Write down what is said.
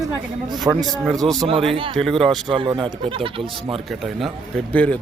Friends, మీరు చూస్తున్నది తెలుగు రాష్ట్రాల్లోనే అతిపెద్ద బుల్స్ మార్కెట్ అయిన పెబ్బేరు.